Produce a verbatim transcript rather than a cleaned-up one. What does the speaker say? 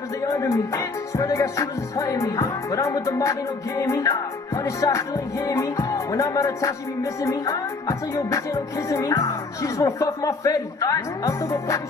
They under me. Swear they got shooters that's hunting me. But I'm with the mob, ain't no getting me. Hundred shots still ain't hitting me. When I'm out of town, she be missing me. I tell your bitch ain't no kissing me. She just wanna fuck for my fatty. I'm still gon' fuck.